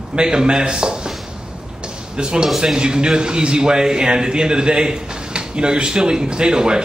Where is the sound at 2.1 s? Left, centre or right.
Centre.